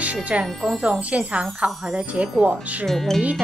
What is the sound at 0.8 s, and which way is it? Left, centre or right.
Speech, right.